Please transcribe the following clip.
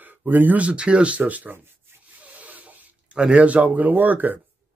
We're going to use the tier system. And here's how we're going to work it.